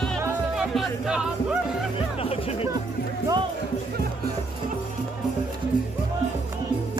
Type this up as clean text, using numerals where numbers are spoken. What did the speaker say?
No.